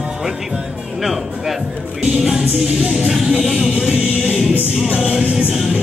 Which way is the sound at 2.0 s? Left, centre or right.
Centre.